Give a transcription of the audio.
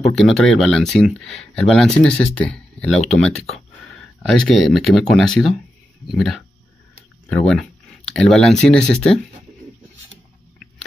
Porque no trae el balancín. El balancín es este, el automático. Ah, es que me quemé con ácido. Y mira. Pero bueno, el balancín es este.